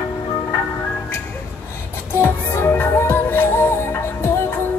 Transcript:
곁에 없음 불안해. 널.